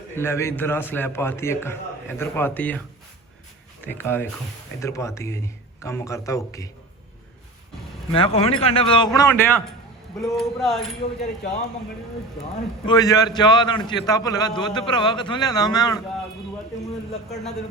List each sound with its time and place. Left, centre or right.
0.2 s a man's voice: centre
3.8 s a man's voice: centre
8.1 s a man's voice: centre
12.8 s a man's voice: centre